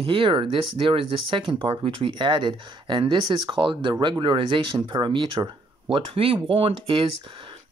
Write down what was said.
Here, there is the second part which we added, and this is called the regularization parameter. What we want is